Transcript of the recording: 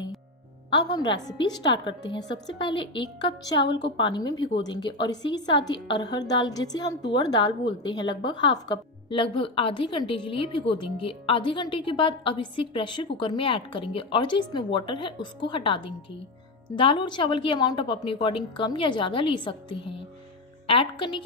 अब हम recipe start करते हैं। सबसे पहले 1 कप चावल को पानी में भिगो देंगे और इसी के साथ ही अरहर दाल, जिसे हम तुअर दाल बोलते हैं, लगभग हाफ कप, लगभग आधे घंटे के लिए भिगो देंगे। आधे घंटे के बाद अब इसे प्रेशर कुकर में ऐड करेंगे और जो इसमें वाटर है उसको हटा देंगे। दाल और चावल की अमाउंट आप अपने अकॉर्डिंग कम या ज़्यादा ले सकते हैं। ऐड करने के